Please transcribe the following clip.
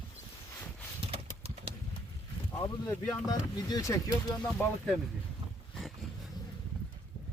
Abi de bir yandan video çekiyor, bir yandan balık temizliyor.